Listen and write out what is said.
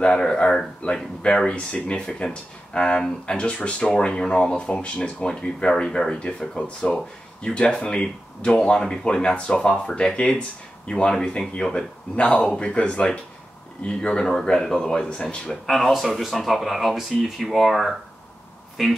That are like very significant, and just restoring your normal function is going to be very, very difficult. So you definitely don't want to be putting that stuff off for decades. You want to be thinking of it now, because like you're going to regret it otherwise, essentially. And also, just on top of that, obviously if you are thinking